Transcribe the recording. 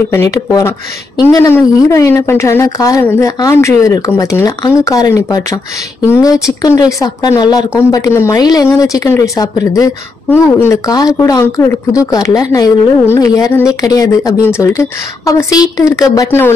பண்ணிட்டு போறான். இங்க நம்ம ஹீரோ என்ன பண்றான்னா காரை வந்து ஆண்ட்ரியர் இருக்கும் பாத்தீங்களா, அங்க காரை நிப்பாட்டுறான். இங்க சிக்கன் ரைஸ் சாப்பிட்டா நல்லா இருக்கும், பட் இந்த மழையில எங்க சிக்கன் ரைஸ் சாப்பிடுறது, ஓ இந்த கார் கூட அங்கிளோட புது கார்ல நான் இதுல ஒன்றும் ஏறந்தே கிடையாது அப்படின்னு சொல்லிட்டு அவ சீட்டு இருக்க பட்டனை.